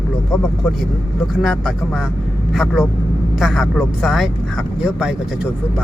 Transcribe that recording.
หลบเพราะบางคนเห็นรถข้างหน้าตัดเข้ามาหักหลบ ถ้าหักหลบซ้ายหักเยอะไปก็จะชนฟุตบาท